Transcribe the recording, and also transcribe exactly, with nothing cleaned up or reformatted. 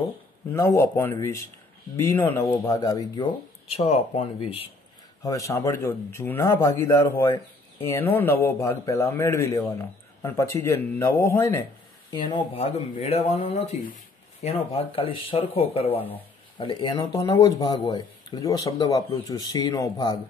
નવ અપોન વીસ. બીનો નવો ભાગ આવી ગયો છ અપોન વીસ. હવે સાંભળજો, જૂના ભાગીદાર હોય એનો નવો ભાગ પહેલા મેળવી લેવાનો અને પછી જે નવો હોય ને એનો ભાગ મેળવવાનો નથી, એનો ભાગ ખાલી સરખો કરવાનો. એટલે એનો તો નવો જ ભાગ હોય. એટલે જો શબ્દ વાપરું છું, સીનો ભાગ.